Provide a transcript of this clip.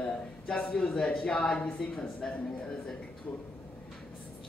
Just use the GRE sequence. That means to.